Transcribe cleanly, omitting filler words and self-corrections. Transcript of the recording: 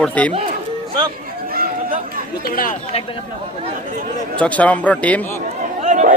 Team, Chaksarampur team.